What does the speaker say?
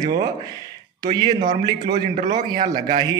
हो तो ये normally close interlock यहाँ लगा ही।